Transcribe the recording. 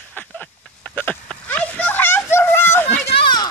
I still have the rope! Oh my God!